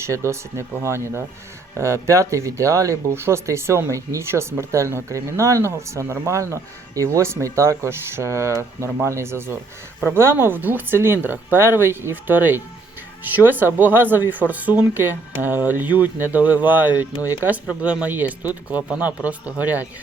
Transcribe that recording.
Ще досить непогані. Да? П'ятий в ідеалі був, шостий, сьомий, нічого смертельного, кримінального, все нормально. І восьмий також нормальний зазор. Проблема в двох циліндрах, перший і вторий. Щось або газові форсунки льють, не доливають, ну, якась проблема є. Тут клапана просто горять.